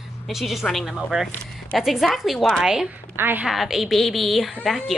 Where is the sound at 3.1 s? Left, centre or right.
Right.